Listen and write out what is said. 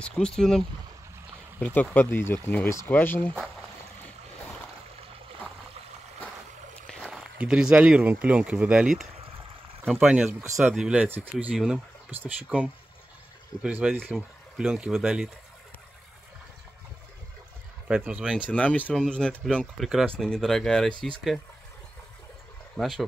Искусственным. Приток воды идет у него из скважины. Гидроизолирован пленкой водолит. Компания «Азбука Сада» является эксклюзивным поставщиком и производителем пленки водолит. Поэтому звоните нам, если вам нужна эта пленка. Прекрасная, недорогая, российская. Нашего.